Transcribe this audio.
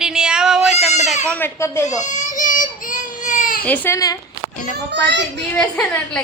આવા હોય તમે બધા કોમેન્ટ કરી દેજો. એ છે ને એને પપ્પાથી બીવે છે ને એટલે.